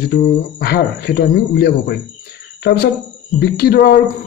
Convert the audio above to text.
যিটো হাৰ, সেইটো আমি উলিয়াব পাৰিম। তাৰপিছত বিক্ৰী দৰৰ।